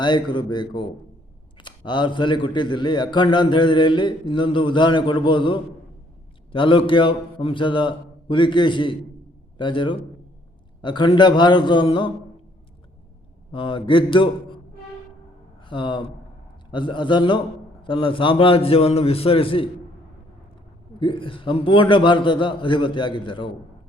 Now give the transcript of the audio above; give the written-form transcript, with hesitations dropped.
ನಾಯಕರು ಬೇಕು. ಆ ಅರ್ಥದಲ್ಲಿ ಕೊಟ್ಟಿದ್ದಲ್ಲಿ ಅಖಂಡ ಅಂತ ಹೇಳಿದರೆ ಇಲ್ಲಿ ಇನ್ನೊಂದು ಉದಾಹರಣೆ ಕೊಡ್ಬೋದು. ಚಾಲುಕ್ಯ ವಂಶದ ಪುಲಿಕೇಶಿ ರಾಜರು ಅಖಂಡ ಭಾರತವನ್ನು ಗೆದ್ದು ಅದನ್ನು ತನ್ನ ಸಾಮ್ರಾಜ್ಯವನ್ನು ವಿಸ್ತರಿಸಿ ಸಂಪೂರ್ಣ ಭಾರತದ ಅಧಿಪತಿಯಾಗಿದ್ದರು.